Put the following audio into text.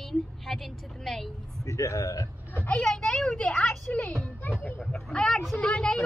Head into the maze. Yeah. Hey, I nailed it, actually. I actually nailed